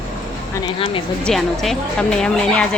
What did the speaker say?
અને સામે ભજીયાનું છે. તમને એમણે ત્યાં.